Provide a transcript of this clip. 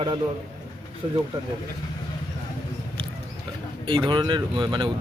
বাড়ানোর সুযোগটা দেবে। এই ধরনের মানে।